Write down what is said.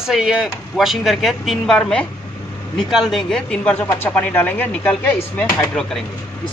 से ये वॉशिंग करके 3 बार में निकाल देंगे। 3 बार जब अच्छा पानी डालेंगे, निकाल के इसमें हाइड्रो करेंगे।